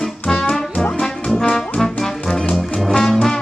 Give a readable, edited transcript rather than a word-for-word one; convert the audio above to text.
(no speech)